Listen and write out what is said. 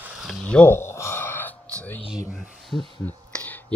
Joo.